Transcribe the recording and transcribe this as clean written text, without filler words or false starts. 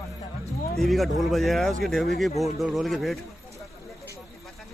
देवी का ढोल बज रहा है, उसकी देवी की ढोल की भेंट।